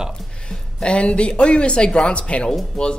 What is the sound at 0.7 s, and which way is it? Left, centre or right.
Speech, left.